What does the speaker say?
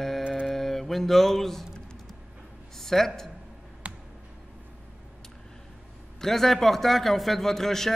Windows 7. Très important quand vous faites votre recherche.